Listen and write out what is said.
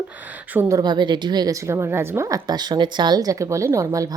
সুন্দরভাবে রেডি হয়ে গেছিলো আমার রাজমা। আর তার সঙ্গে চাল, যাকে বলে নর্মাল ভাত।